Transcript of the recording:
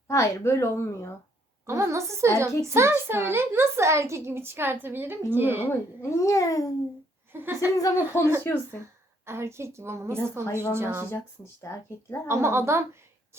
Hayır, böyle olmuyor. Ama nasıl söyleyeceğim? Erkek gibi Sen çıkar. söyle. Nasıl erkek gibi çıkartabilirim ki? Bilmiyorum ama niye? İstediğin zaman konuşuyorsun. Erkek gibi ama nasıl Biraz konuşacağım? hayvanlaşacaksın işte, erkekler hayvan. Ama adam.